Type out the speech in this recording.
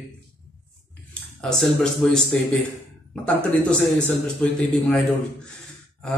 Silver's Boys TV. Matangkad dito si Silver's Boy TV, mga idol.